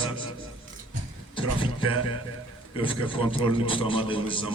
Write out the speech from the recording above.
Trafikte öfke kontrolünü tutamadığımız zaman.